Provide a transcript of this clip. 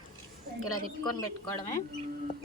ఇలా తిప్పుకొని పెట్టుకోవడమే.